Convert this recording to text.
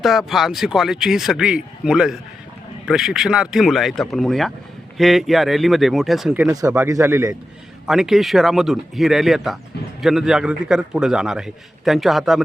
तर फार्मसी कॉलेजची ही सगळी मुलं, प्रशिक्षणार्थी मुलं आहेत आपण म्हणूया, हे या रॅलीमध्ये मोठ्या संख्येनं सहभागी झालेले आहेत आणि केज शहरामधून ही रॅली आता जनजागृती करत पुढे जाणार आहे. त्यांच्या हातामध्ये.